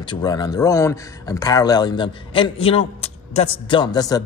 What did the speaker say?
To run on their own and paralleling them. And, you know, that's dumb. That's the